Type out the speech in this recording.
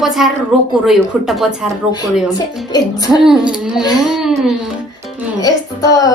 पछारेर रोको रह्यो, खुट्टा पछारेर रोको रह्यो। यस्तो त।